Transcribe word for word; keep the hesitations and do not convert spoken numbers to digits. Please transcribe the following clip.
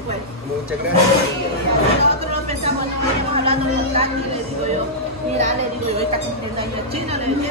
Pues. Muchas gracias. Sí, nosotros lo pensamos, no venimos hablando con Tati, le digo yo, mira, le digo yo, está cumpliendo años chino, le digo.